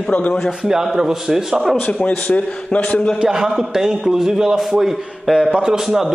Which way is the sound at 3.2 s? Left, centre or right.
Centre.